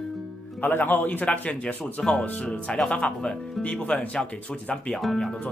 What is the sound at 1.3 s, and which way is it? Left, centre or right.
Speech, left.